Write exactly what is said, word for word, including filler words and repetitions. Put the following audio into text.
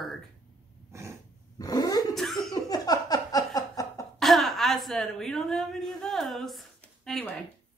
I said, we don't have any of those. Anyway.